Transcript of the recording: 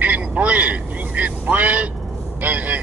Getting bread. You was getting bread and